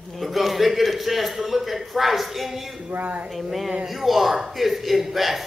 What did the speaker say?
Because they get a chance to look at Christ in you. Right. Amen. You are his ambassador.